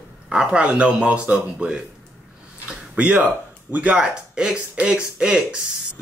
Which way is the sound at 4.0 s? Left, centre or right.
Centre.